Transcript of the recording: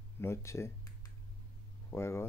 Noche, juegos.